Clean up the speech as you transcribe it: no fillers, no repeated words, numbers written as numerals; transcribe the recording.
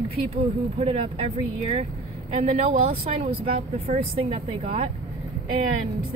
People who put it up every year, and the Noel sign was about the first thing that they got, and